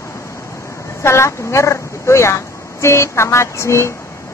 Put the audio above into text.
Salah denger gitu ya, C sama G.